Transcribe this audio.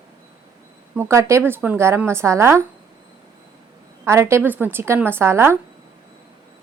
3/4 table spoon garam masala, 1/2 table spoon chicken masala.